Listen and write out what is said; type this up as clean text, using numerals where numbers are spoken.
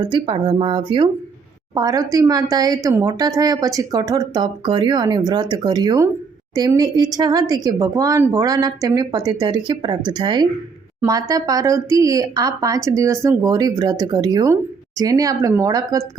પાડવામાં આવ્યું. પાર્વતી માતાએ તો મોટા થયા પછી કઠોર તપ કર્યું અને વ્રત કર્યું. તેમની ઈચ્છા હતી કે ભગવાન ભોળાનાથ તેમને પતિ તરીકે પ્રાપ્ત થાય. માતા પાર્વતીએ આ 5 દિવસનું ગૌરી વ્રત કર્યું, જેને આપણે મોળાકત.